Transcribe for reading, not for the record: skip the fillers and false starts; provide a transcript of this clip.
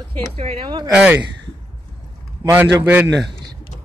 Can't right now. Hey, mind your business.